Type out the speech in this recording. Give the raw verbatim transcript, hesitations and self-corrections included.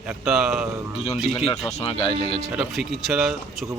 একটা দুজন ডিফেন্ডার সবসময় গায়ে লেগেছে। একটা ফ্রি কিক ছাড়া চোখে।